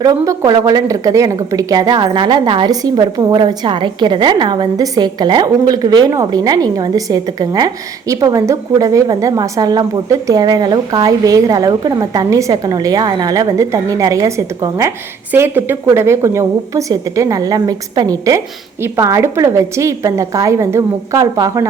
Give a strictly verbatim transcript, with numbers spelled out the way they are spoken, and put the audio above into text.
ரொம்ப கொல கொலன்னு இருக்கிறது எனக்கு பிடிக்காது. அதனால் அந்த அரிசியும் பருப்பும் ஊற வச்சு அரைக்கிறத நான் வந்து சேர்க்கலை. உங்களுக்கு வேணும் அப்படின்னா நீங்கள் வந்து சேர்த்துக்குங்க. இப்போ வந்து கூடவே வந்து மசாலாலாம் போட்டு தேவையான அளவு காய் வேகிற அளவுக்கு நம்ம தண்ணி சேர்க்கணும் இல்லையா, அதனால் வந்து தண்ணி நிறையா சேர்த்துக்கோங்க. சேர்த்துட்டு கூடவே கொஞ்சம் உப்பு சேர்த்துட்டு நல்லா மிக்ஸ் பண்ணிவிட்டு இப்போ அடுப்பில் வச்சு இப்போ இந்த காய் வந்து முக்கால் பாகம்.